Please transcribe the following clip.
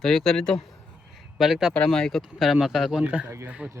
Tuyok ta dito. Balik ta para maikot, para makakuan ka. Lagi na po.